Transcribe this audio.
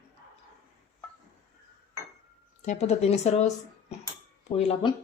त्या पद्धतीने सर्व पोळीला आपण.